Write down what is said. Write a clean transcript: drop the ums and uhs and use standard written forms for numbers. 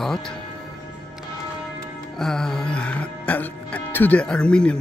To the Armenian